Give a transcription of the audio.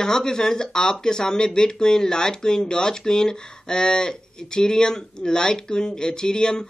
यहाँ पे फ्रेंड्स आपके सामने bitcoin, Litecoin, Dogecoin, Ethereum, Litecoin, Ethereum।